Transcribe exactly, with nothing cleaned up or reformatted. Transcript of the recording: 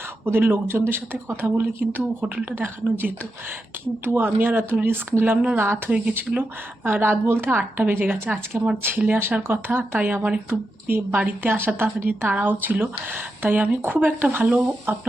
ওদের লোকজনদের সাথে কথা বলে কিন্তু হোটেলটা দেখানো যেত। কিন্তু আমি আর এত রিস্ক নিলাম না, রাত হয়ে গেছিলো। রাত বলতে আটটা বেজে গেছে। আজকে আমার ছেলে আসার কথা, তাই আমার একটু বাড়িতে আসা তাড়াতাড়ি তাড়াও ছিল, তাই আমি খুব একটা ভালো আপনার।